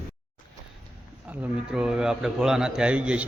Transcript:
હાલો મિત્રો, હવે આપણે ભોળાનાથે આવી ગયા છીએ.